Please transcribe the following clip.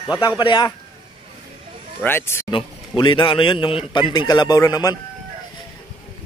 Bata ko pa di ah. Right. No. Huli na ano yun, yung panting kalabaw na naman.